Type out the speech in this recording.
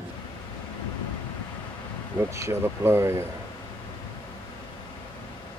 Noche a la playa.